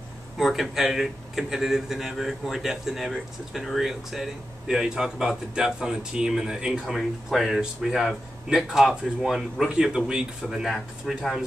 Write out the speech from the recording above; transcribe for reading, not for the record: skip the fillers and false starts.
More competitive than ever, more depth than ever. So it's been real exciting. Yeah, you talk about the depth on the team and the incoming players. We have Nick Kopf, who's won Rookie of the Week for the NAC 3 times.